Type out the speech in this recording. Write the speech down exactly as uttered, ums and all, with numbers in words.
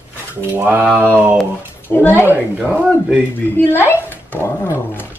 Wow. Oh You like? My god, baby. You like? Wow.